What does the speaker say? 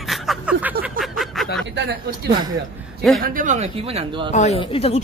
일단은 웃지 마세요. 지금 상대방은 기분이 안 좋아서. 아, 예. 일단.